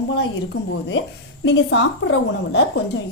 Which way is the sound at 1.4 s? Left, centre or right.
Left.